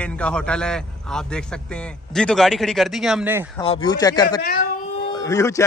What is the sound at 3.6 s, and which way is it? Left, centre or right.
A man's voice, centre.